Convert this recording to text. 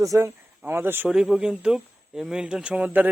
আমাদের শরীফও কিন্তু এই মিল্টন সমাদ্দারের।